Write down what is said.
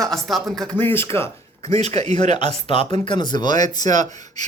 Остапенка книжка. Книжка Ігоря Остапенка називається.